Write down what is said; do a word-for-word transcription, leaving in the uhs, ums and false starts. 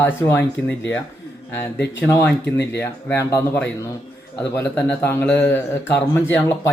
കാശ് വാങ്ങിക്കുന്നില്ല, ആ, ദക്ഷിണ വാങ്ങിക്കുന്നില്ല, വേണ്ടാന്ന് പറയുന്നു. അതുപോലെ തന്നെ താങ്കൾ കർമ്മം ചെയ്യാനുള്ള.